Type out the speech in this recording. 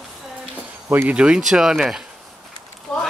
What are you doing, Tony? What?